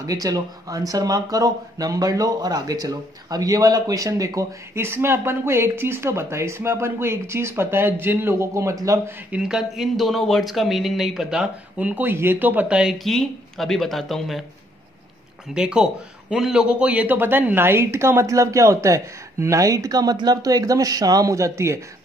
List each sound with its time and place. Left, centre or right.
0.0 s speech: right
4.7 s a man's voice: right
9.4 s speech: centre
12.9 s speech: centre
15.5 s a man's voice: centre; by 21.7 s right